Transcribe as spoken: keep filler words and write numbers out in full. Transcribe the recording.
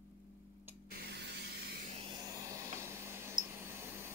(no speech)